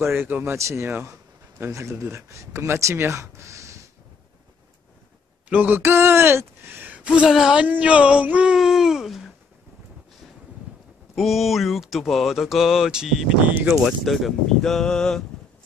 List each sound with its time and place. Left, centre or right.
0.0 s speech: right
0.6 s speech: right
5.5 s speech: right
5.8 s speech: right; by 7.6 s centre
7.6 s speech: right
8.5 s a sound: centre
11.1 s speech: centre
13.4 s speech: right
13.7 s speech: centre